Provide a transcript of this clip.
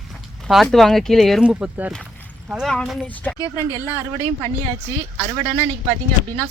பார்த்து வாங்க, கீழே எறும்பு பொத்தா இருக்கு. அதான் ஆனந்த. ஓகே ஃப்ரெண்ட், எல்லா அறுவடையும் பண்ணியாச்சு. அறுவடைனா இன்னைக்கு பார்த்தீங்க அப்படின்னா.